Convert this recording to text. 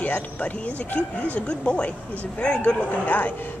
Yet, but he is a cute, he's a good boy. He's a very good-looking guy.